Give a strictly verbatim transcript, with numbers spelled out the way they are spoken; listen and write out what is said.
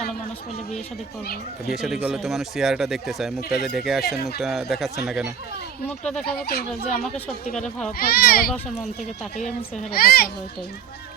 ভালো মানুষ পেলে বিয়ে শাদী করবো। তো বিয়ে শাদী করলে তো মানুষ চেহারাটা দেখতে চায়, মুখটা যে ঢেকে আসছেন মুখটা দেখাচ্ছেন না কেন? মুখটা দেখাবো কিভাবে? যে আমাকে সত্যিকারে ভালো ভালোবাসে মন থেকে তাকেই আমি চেহারা দেখাবো, এটাই।